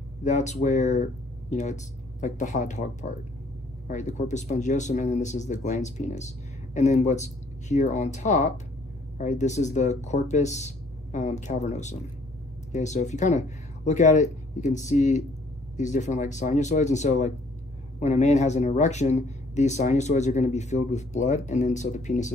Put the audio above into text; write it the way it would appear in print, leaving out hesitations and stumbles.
That's where, you know, it's like the hot dog part, right? The corpus spongiosum, and then this is the glans penis. And then what's here on top, right? This is the corpus cavernosum. Okay, so if you kind of look at it, you can see these different like sinusoids. And so like when a man has an erection, these sinusoids are going to be filled with blood, and then so the penis